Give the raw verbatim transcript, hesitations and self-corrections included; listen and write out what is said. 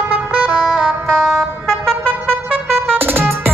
(no speech)